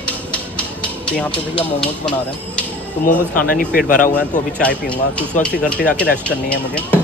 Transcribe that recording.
तो यहाँ पे भैया मोमोज़ बना रहे हैं, तो मोमोज़ खाना नहीं, पेट भरा हुआ है, तो अभी चाय पीऊँगा। तो उसके बाद फिर घर पे जाके रेस्ट करनी है मुझे।